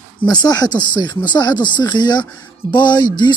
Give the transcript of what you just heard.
مساحة السيخ، مساحة السيخ هي pi d.